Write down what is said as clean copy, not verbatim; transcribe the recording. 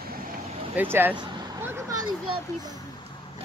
Hey, Chaz. Look at all these little people.